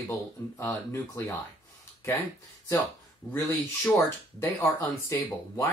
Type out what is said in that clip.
Nuclei. Okay? So, really short, they are unstable. Why